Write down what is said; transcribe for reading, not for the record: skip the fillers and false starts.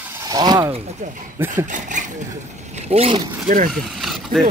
아, 오, 내려가시죠. 네.